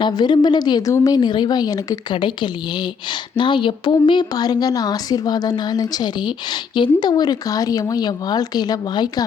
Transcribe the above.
நான் விரும்பினது எதுவுமே நிறைவாக எனக்கு கிடைக்கலையே. நான் எப்போவுமே பாருங்கள், நான் ஆசீர்வாதம்னாலும் சரி, எந்த ஒரு காரியமும் என் வாழ்க்கையில் வாய்க்காம.